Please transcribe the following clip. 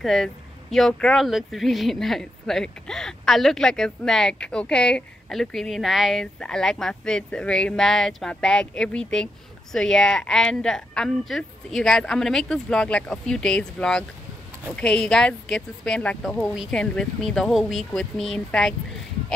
Because your girl looks really nice. Like, I look like a snack, okay? I look really nice. I like my fits very much, my bag, everything. So yeah, and I'm just, you guys, I'm gonna make this vlog like a few days vlog, okay? You guys get to spend like the whole weekend with me, the whole week with me, in fact.